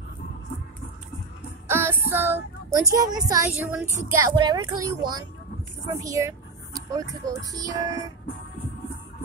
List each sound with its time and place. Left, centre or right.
1.7 s speech: centre